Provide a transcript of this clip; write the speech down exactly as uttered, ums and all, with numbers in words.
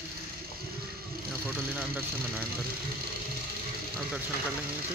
यहाँ फोटो लेना अंदर से मना है, अंदर आप दर्शन कर लेंगे यहीं से।